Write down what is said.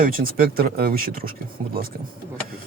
Інспектор, вище трошки, будь ласка. Будь ласка.